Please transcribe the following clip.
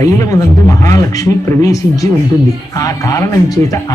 తైలమునందు మహాలక్ష్మి ప్రవేశించి ఉంటుంది. ఆ కారణం చేత.